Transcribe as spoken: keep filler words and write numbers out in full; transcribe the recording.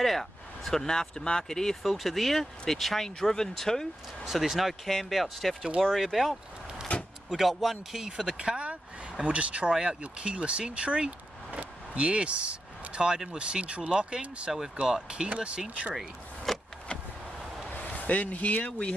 Out. It's got an aftermarket air filter there. They're chain driven too, so there's no cam belts to have to worry about. We've got one key for the car, and we'll just try out your keyless entry. Yes, tied in with central locking, so we've got keyless entry. In here we